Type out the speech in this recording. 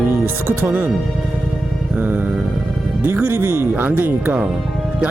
이 스쿠터는 knee grip이 안 되니까.